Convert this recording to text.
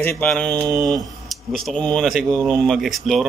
Kasi parang gusto ko muna siguro mag-explore.